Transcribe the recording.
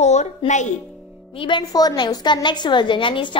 4 नहीं, Mi Band 4 नहीं, उसका नेक्स्ट वर्जन यानी।